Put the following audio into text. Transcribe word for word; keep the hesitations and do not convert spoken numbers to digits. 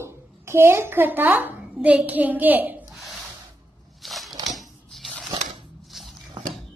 खेल कथा देखेंगे।